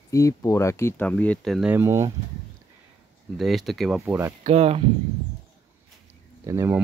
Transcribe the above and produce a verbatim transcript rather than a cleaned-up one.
Y por aquí también tenemos de este que va por acá. Tenemos.